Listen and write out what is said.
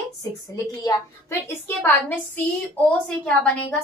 6 लिख लिया। फिर इसके बाद में CO से क्या बनेगा?